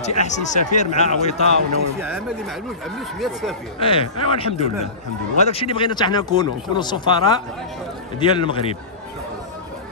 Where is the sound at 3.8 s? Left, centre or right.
Centre.